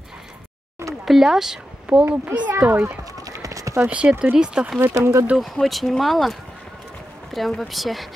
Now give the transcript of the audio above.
Пляж полупустой. Вообще туристов в этом году очень мало. Прям вообще.